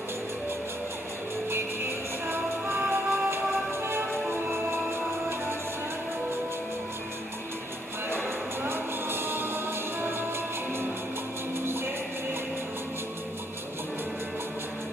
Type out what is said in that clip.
Que quis salvar meu coração, mas o amor um segredo.